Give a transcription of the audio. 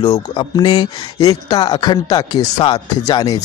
लोग अपने एकता अखंडता के साथ जाने।